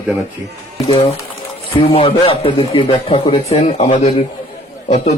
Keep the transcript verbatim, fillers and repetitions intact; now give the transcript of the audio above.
জানাচ্ছি। সিউ মহোদয় আপনাদেরকে ব্যাখ্যা করেছেন আমাদের অত।